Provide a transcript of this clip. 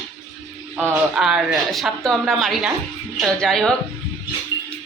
আর সাপ তো আমরা মারি না, তো যাই হোক।